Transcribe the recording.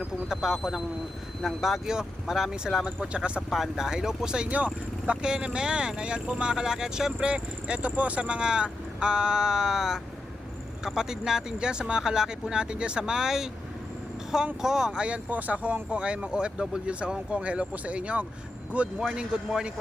Pumunta pa ako ng Baguio. Maraming salamat po tsaka sa Panda. Hello po sa inyo. Bakene Man. Ayan po mga kalaki. At syempre, ito po sa mga kapatid natin dyan, sa mga kalaki po natin dyan sa may Hong Kong. Ayan po sa Hong Kong. Ay mga OFW sa Hong Kong. Hello po sa inyo. Good morning po.